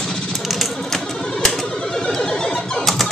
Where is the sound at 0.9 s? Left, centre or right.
Centre.